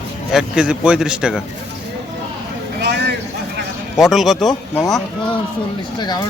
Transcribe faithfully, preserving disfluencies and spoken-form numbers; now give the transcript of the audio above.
এক কেজি পঁয়ত্রিশ টাকা। পটল কত মামা? চল্লিশ টাকা।